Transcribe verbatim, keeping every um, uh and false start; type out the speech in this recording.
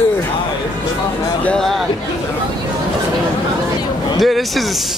Yeah. Dude, this is.